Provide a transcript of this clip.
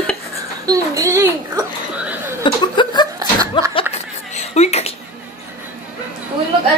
Uy, Uy, mag